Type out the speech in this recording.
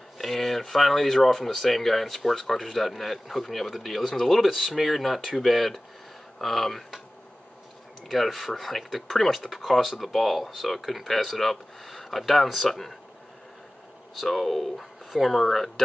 And finally, these are all from the same guy in sportscollectors.net. Hooked me up with a deal. This one's a little bit smeared, not too bad. Got it for like pretty much the cost of the ball, so I couldn't pass it up. Don Sutton. So, former